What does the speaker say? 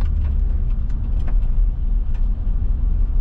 (no speech)